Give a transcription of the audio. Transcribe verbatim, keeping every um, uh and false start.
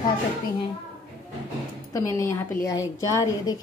खा सकती हैं। तो मैंने यहाँ पे लिया है एक जार, ये देखिए।